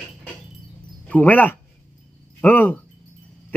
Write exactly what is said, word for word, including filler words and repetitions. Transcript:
ถูกไหมล่ะ เออ